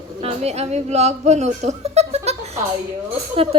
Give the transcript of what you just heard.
आम्ही ब्लॉग बनवतो. आता.